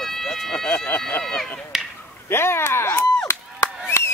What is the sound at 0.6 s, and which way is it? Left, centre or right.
Speech, left.